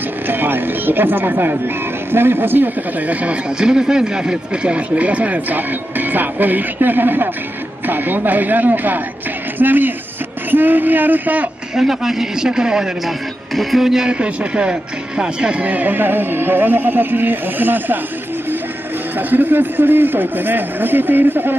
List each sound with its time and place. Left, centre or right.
0.3 s speech: right
3.4 s speech: centre; by 11.4 s right
11.7 s a man's voice: centre
13.6 s a man's voice: centre
14.1 s speech: right
19.1 s speech: right